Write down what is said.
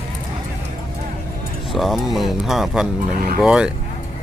35,100.